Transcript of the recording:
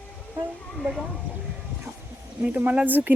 हो, बघा. मी तुम्हाला झुकी.